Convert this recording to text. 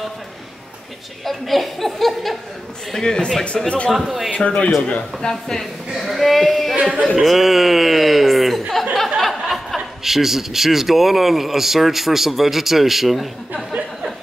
If I'm pitching it. I think it's like I'm gonna walk away. Turtle yoga. That's it. Yay! Yay! She's going on a search for some vegetation.